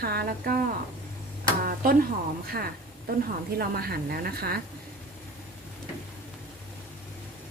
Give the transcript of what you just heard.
แล้วก็ ต้นหอมค่ะ ต้นหอมที่เรามาหั่นแล้วนะคะ